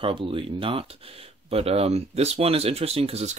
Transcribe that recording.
Probably not. But this one is interesting because it's